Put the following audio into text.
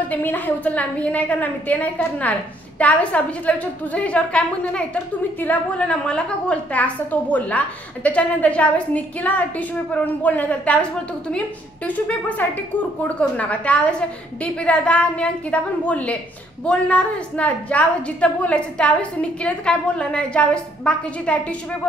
बोलते मी नाही उचलणार, मी हे नाही करणार, मी ते नाही करणार. त्यावेळेस अभिजितला विचार तुझं ह्याच्यावर काय म्हणणं नाही तर तुम्ही तिला बोला ना, मला का बोलताय, असं तो बोलला. आणि त्याच्यानंतर ज्यावेळेस निक्कीला टिश्यू पेपरवरून बोलण्यात आलं त्यावेळेस बोलतो की तुम्ही टिश्यू पेपरसाठी कुरकुड करू नका. त्यावेळेस डीपी दादा आणि अंकिता पण बोलले, बोलणारच ना, ज्यावेळेस जिथं बोलायचं त्यावेळेस निक्कीला तर काय बोलला नाही. ज्यावेळेस बाकीचे त्या टिश्यू पेपर.